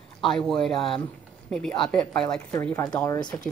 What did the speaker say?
I would maybe up it by like $35, $50.